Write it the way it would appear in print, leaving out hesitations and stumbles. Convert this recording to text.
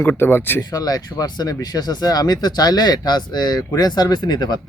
করতে পারছি। ইনশাল্লাহ 100% বিশ্বাস আছে। আমি তো চাইলে কুরিয়ার সার্ভিসে নিতে পারতাম।